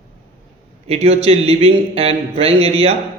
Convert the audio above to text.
এটি হচ্ছে living and drawing area.